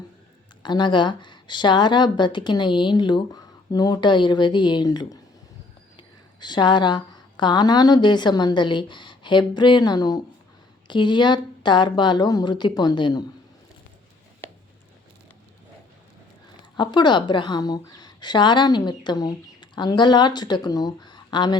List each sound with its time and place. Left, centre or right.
0.6 s a woman's voice: centre
16.7 s speech: centre